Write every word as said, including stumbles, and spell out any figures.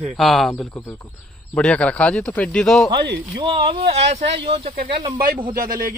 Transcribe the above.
हाँ हाँ बिल्कुल बिल्कुल बढ़िया कर रखा जी। तो पेडी तो हाँ जी, यो अब ऐसा है, यो चक्कर क्या लंबाई बहुत ज्यादा लेगी।